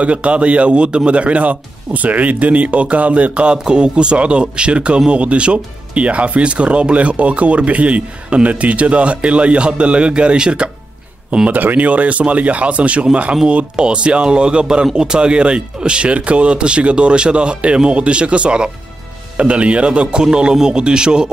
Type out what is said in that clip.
Laga qaadaya awoodda madaxweynaha. Saciid Deni oo ka hadlay qaabka uu ku socdo shirka Muqdisho iyo xafiiska Roobleh oo ka warbixiyey natiijada ilaa iyo hadda laga gaaray shirka. Madaxweynihii hore ee Soomaaliya Xasan Sheekh Maxamuud oo si aan looga baran u taageeray shirka wadatashiga doorashada ee Muqdisho ka socda. Dhalinyarada ku nool Muqdisho.